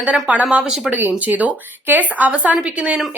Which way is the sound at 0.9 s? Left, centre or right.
Right.